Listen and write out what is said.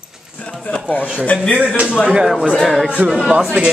The fall shirt. And neither just like Here was Eric, who lost the game.